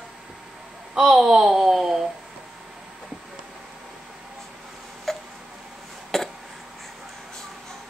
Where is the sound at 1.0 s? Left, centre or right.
Centre.